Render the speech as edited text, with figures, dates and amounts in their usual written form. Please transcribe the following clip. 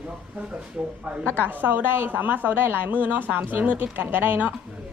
แล้วก็เซาได้สามารถเซาได้หลายมื้อเนาะ3-4มื้อติดกันก็ได้เนาะ